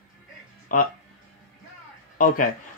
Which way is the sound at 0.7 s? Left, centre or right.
Left.